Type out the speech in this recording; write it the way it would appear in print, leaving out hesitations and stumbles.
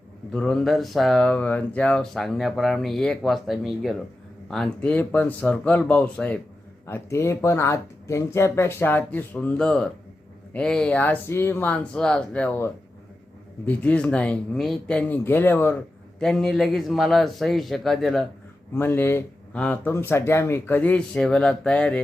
धुरंधर साहेबांच्या सांगण्याप्रमाणे 1 वाजता मी गेलो आणि ते पण सर्कल भाऊसाहेब, ते पण त्यांच्यापेक्षा अति सुंदर. हे अशी माणसं असल्यावर भीतीच नाही. मी त्यांनी गेल्यावर त्यांनी लगेच मला सही शिक्का दिला. म्हणले, हां, तुमच्यासाठी आम्ही कधीही सेवेला तयार आहे.